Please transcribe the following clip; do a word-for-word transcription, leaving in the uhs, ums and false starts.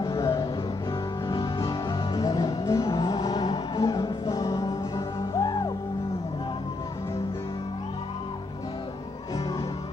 And I know I far.